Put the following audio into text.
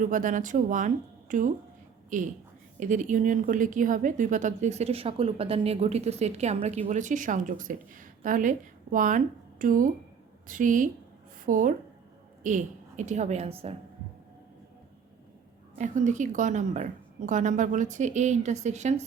উপাদান আছে 1, 2, এ। এদের ইউনিয়ন করলে কি হবে? দুই বা ততোধিক সেটের সকল উপাদান নিয়ে গঠিত সেটকে আমরা কি বলেছি? সংযোগ সেট। তাহলে 1, 2, 3, 4, এ, এটি হবে অ্যান্সার। এখন দেখি গ নাম্বার। গ নাম্বার বলেছে এ ইন্টারসেকশন।